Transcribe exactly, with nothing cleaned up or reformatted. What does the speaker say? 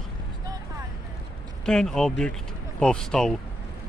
Ten obiekt powstał.